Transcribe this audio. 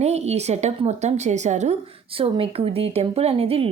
ఈ సెటప్ మొత్తం చేశారు. సో మీకు ఇది టెంపుల్ అనేది.